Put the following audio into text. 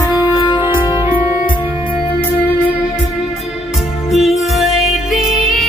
Người đi.